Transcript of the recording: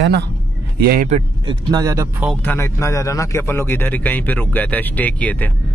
है ना, यहीं पे इतना ज़्यादा फॉग था ना, इतना ज़्यादा ना कि अपन लोग इधर ही कहीं पे रुक गए थे, स्टे किए थे।